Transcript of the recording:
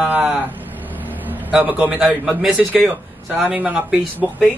Mag-comment, ay, mag-message kayo sa aming mga Facebook page.